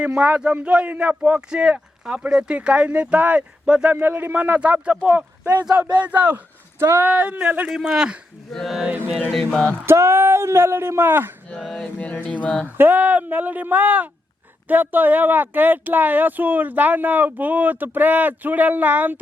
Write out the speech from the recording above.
માં સમજો એને પોકશે, આપણેથી કાંઈ નહીં થાય. બધા મેલડી માં જાપ જપો. બે જાવ, બે જાવ. જય મેલડી માં. જય મેલડીમાં. જય મેલડી માં. જય મેલડીમાં. હે મેલડી માં, તે તો એવા કેટલા અસુર, દાનવ, ભૂત, પ્રેત, ચુડેલના અંત.